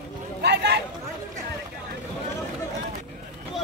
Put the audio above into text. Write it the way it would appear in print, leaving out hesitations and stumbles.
काय काय?